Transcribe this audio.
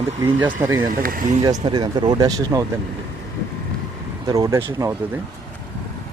Clean చేస్తున్నారు, ఇదంతా clean చేస్తున్నారు. ఇదంతా రోడ్ ఎక్స్టెన్షన్ అవుతుందండి. ఇది రోడ్ ఎక్స్టెన్షన్ అవుతుంది.